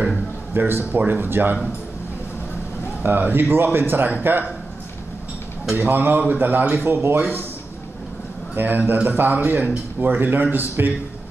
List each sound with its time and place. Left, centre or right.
0.6 s a man's voice: right
3.0 s a man's voice: right
5.8 s a man's voice: right
8.5 s a man's voice: right